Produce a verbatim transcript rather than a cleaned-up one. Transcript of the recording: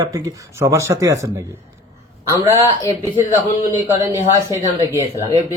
আপনি কি সবার সাথে আছেন নাকি? আমরা এফডিসি যখন মনে করেন হয় সেদিন আমরা গিয়েছিলাম। এফডিসি।